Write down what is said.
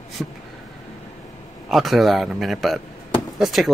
I'll clear that out in a minute, but let's take a